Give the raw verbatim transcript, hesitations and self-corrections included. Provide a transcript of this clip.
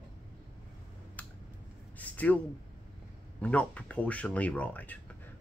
Still not proportionally right.